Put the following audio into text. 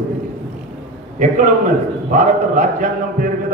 ఎక్కడ ఉన్నది? భారత రాజ్యాంగం పేరు మీద.